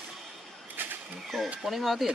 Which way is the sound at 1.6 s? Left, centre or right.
Centre.